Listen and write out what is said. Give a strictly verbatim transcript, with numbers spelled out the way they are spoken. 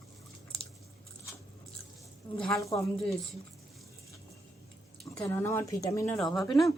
ঝাল কম দিয়েছি, কেননা আমার ভিটামিনের অভাবে না।